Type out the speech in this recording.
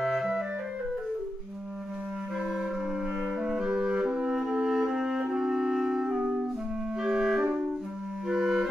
(no speech)